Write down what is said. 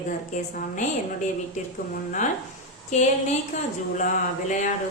घर के सामने என்னுடைய வீட்டிற்கு முன்னால், खेलने का झूला விளையாட.